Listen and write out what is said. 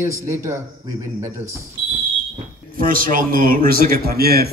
Years later, we win medals. First round nu rüzhü kethanie.